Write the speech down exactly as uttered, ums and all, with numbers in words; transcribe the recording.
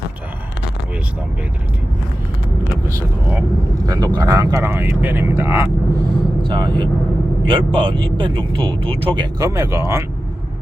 자, 위에서도 한번 보여드릴게요. 옆에서도 밴도 까랑까랑한 입밴입니다. 자, 열 번 입밴 중투 두 촉에 금액은.